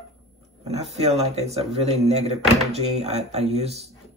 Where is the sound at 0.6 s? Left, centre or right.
Right.